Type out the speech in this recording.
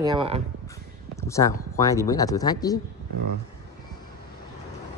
Anh em ạ. Không sao, khoai thì mới là thử thách chứ. Ừ.